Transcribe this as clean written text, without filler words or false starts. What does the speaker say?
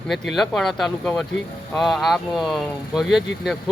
મેં તિલકવાડા તાલુકા વતી આ ભવ્ય જીતને ખૂબ.